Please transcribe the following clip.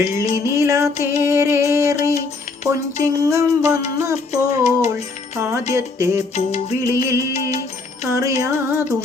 വെള്ളിനില തേരേറി പൊൻചിങ്ങം വന്നപ്പോൾ ആദ്യത്തെ പൂവിളിയിൽ അറിയാതു.